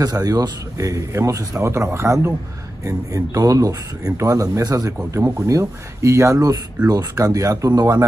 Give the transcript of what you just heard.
Gracias a Dios hemos estado trabajando en todas las mesas de Cuauhtémoc Unido y ya los candidatos no van a